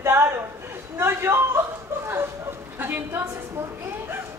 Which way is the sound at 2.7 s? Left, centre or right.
Right.